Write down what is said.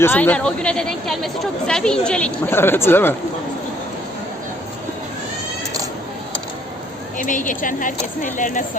Aynen, o güne de denk gelmesi çok güzel bir incelik. Evet, değil mi? Emeği geçen herkesin ellerine sağlık.